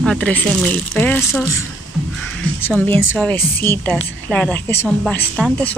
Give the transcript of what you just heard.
A 13.000 pesos. Son bien suavecitas. La verdad es que son bastante